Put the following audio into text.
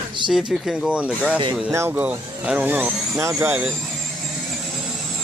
See if you can go on the grass with it. Now go. I don't know. Now drive it.